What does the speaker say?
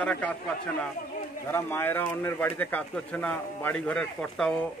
তারা কাজ পাচ্ছে না, যারা মায়েরা অন্যের বাড়িতে কাজ করছে না, বাড়ি ঘরের কর্তাও।